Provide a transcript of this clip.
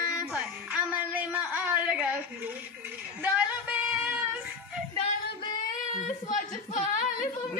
I'ma leave my all to go. Dollar bills, dollar bills, watch it fall for me.